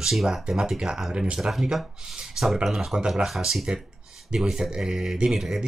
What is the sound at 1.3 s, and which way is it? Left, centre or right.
Speech, centre.